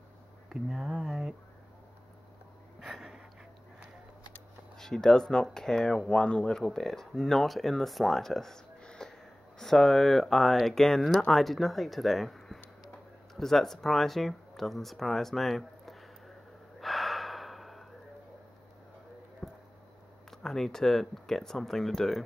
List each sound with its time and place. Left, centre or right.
0.5 s speech: centre
2.8 s a sound: centre
4.7 s speech: centre
6.5 s speech: centre
16.8 s gasp: centre
19.4 s basketball bounce: centre
20.2 s speech: centre